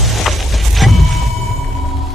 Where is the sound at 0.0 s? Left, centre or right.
Centre.